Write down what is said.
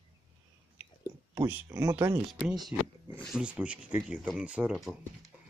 Пусть мотанись, принеси листочки какие там нацарапал.